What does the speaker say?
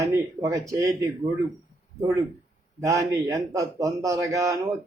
అని ఒక చేతి గొడుగు తొడుగు. దాన్ని ఎంత తొందరగానో.